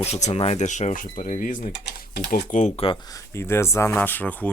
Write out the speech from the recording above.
Що це найдешевший перевізник. Упаковка йде за наш рахунок.